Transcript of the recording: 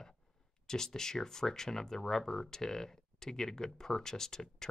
just the sheer friction of the rubber to get a good purchase to